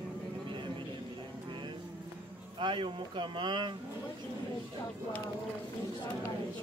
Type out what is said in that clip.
Emirembe n'emirembe. Ayi Omukama.